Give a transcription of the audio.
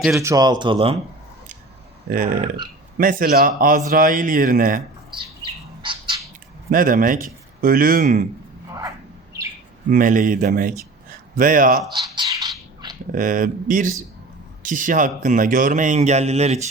Çoğaltalım. Mesela Azrail yerine ne demek? Ölüm meleği demek. Veya bir kişi hakkında görme engelliler için.